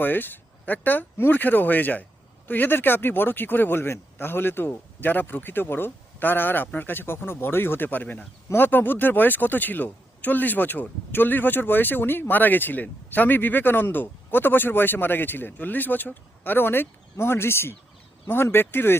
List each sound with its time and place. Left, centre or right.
0.0 s speech: left